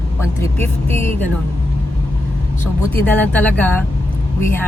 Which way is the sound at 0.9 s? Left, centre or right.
Centre.